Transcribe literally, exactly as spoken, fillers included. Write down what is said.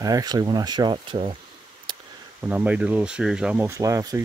Actually, when I shot, uh, when I made the little series Almost Live, see.